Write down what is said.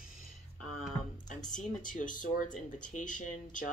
I'm seeing the Two of Swords, invitation,